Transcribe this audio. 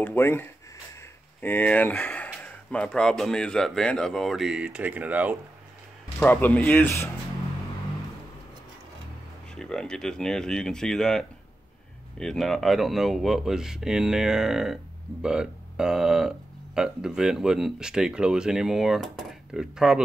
Goldwing, and my problem is that vent. I've already taken it out. Problem is, see if I can get this near so you can see that, is now I don't know what was in there, but the vent wouldn't stay closed anymore. There's probably